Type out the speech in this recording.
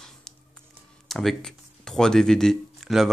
Avec 3 DVD, la